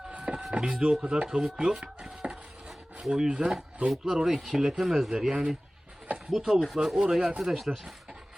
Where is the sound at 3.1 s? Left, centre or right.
Centre.